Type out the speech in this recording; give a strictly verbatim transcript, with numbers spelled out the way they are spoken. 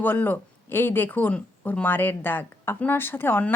বলল, এই দেখুন ওর মারের দাগ, আপনার সাথে অন্যায়।